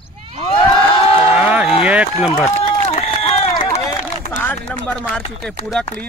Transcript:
हाँ, ये एक नंबर। 60 नंबर मार चुके, पूरा क्लीन।